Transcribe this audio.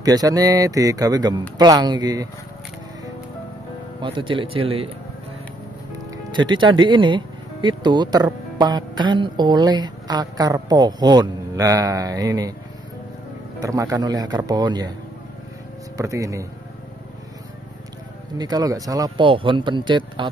Biasanya digawe gemplang iki. Waktu cilik-cilik. Jadi candi ini itu termakan oleh akar pohon. Nah, ini termakan oleh akar pohon ya. Seperti ini. Ini kalau nggak salah pohon pencit.